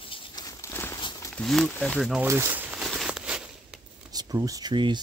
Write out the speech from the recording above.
Do you ever notice spruce trees?